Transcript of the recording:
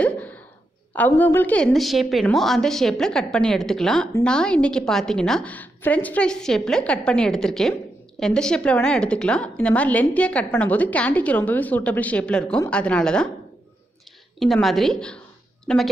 அவங்கவுங்களுக்கு என்ன ஷேப் வேணுமோ அந்த ஷேப்பில் கட் பண்ணி எடுத்துக்கலாம். நான் இன்றைக்கி பார்த்தீங்கன்னா ஃப்ரெஞ்ச் ஃப்ரைஸ் ஷேப்பில் கட் பண்ணி எடுத்திருக்கேன். எந்த ஷேப்பில் வேணால் எடுத்துக்கலாம். இந்த மாதிரி லென்த்தியாக கட் பண்ணும்போது கேண்டிக்கு ரொம்பவே சூட்டபிள் ஷேப்பில் இருக்கும். அதனால தான் இந்த மாதிரி நம்ம.